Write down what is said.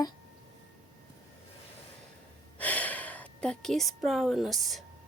Такі справи у нас.